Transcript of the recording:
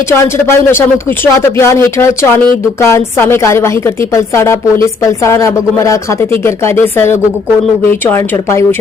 વેચાણ ઝડપાયું. નશામુક્ત ગુજરાત અભિયાન હેઠળ ચાની દુકાન સામે કાર્યવાહી કરતી પલસાણા પોલીસ. પલસાણાના બગુમરા ખાતેથી ગેરકાયદેસર ગોગોકોનનું વેચાણ ઝડપાયું છે.